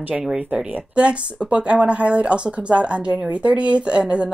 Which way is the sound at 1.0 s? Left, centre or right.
Right.